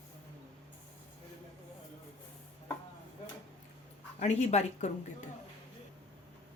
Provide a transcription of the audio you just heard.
आणि ही बारीक करून घेते.